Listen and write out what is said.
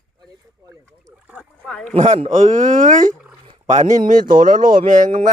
นั่น เอ้ย ปลานิลมีโตละโลแม่ง